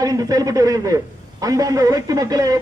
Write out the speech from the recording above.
இன்று செயல்பட்டு வருகிறது. அன்பார்ந்த உழைக்கும் மக்களே.